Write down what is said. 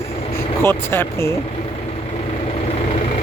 โคตรแสบหู